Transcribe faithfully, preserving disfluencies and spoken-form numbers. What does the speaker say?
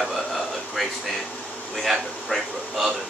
a, a, a great stand. We have to pray for others.